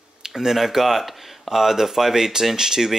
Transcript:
And then I've got the 5/8 inch tubing.